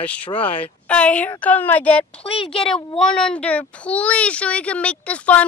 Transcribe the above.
Nice try. All right, here comes my dad. Please get it 1 under, please, so we can make this fun.